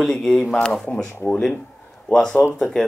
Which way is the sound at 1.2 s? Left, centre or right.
Left.